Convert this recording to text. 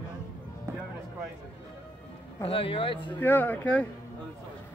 The owner's crazy. Hello, you right? Yeah, okay.